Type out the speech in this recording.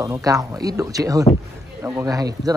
Nó cao và ít độ trễ hơn. Nó có cái hay rất là.